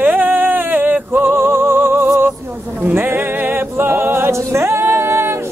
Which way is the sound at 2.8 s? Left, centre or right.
Right.